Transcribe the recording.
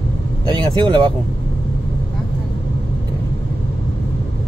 ¿Está bien así o le bajo? Bájale.